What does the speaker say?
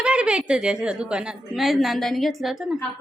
भारी भेटतं त्याच्या दुकानात. माझ्या नंदाने घेतलं होतं ना.